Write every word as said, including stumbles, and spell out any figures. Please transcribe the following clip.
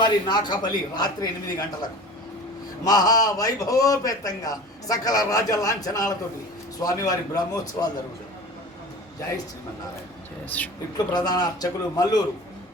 వారి నాకబలి రాత్రి ఎనిమిది గంటలకు మహావైభవోపేతంగా సకల రాజ లాంఛనాలతోటి స్వామివారి బ్రహ్మోత్సవాలు జరుగుతాయి. జై శ్రీమన్నారాయణ. ఇట్లు ప్రధాన అర్చకులు మల్లూరు.